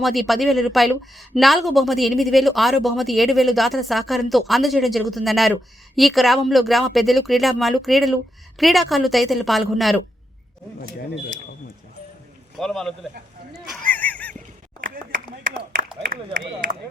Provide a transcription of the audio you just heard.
బహుమతి 10,000 రూపాయలు, నాలుగో బహుమతి 8,000, ఆరో బహుమతి 7,000 దాతల సహకారంతో అందజేయడం జరుగుతుందన్నారు. ఈ గ్రామంలో గ్రామ పెద్దలు, క్రీడాభిమానులు, క్రీడాకారులు తదితరులు పాల్గొన్నారు.